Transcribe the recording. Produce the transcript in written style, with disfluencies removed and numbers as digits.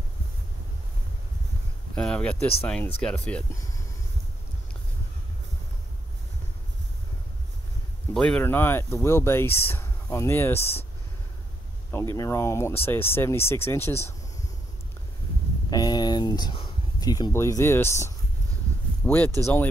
And I've got this thing that's got to fit. Believe it or not, the wheelbase on this, don't get me wrong, I'm wanting to say it's 76 inches. And if you can believe this, width is only